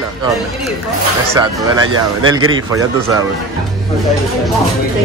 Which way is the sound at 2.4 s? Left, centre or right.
Right.